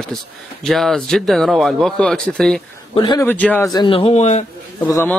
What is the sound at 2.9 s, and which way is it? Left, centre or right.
Speech, centre.